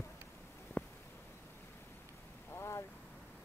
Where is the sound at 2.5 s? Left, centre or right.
Left.